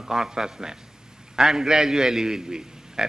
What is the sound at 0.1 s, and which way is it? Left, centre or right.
A man's voice, centre.